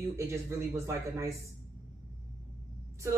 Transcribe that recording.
It just really was like a nice sort of.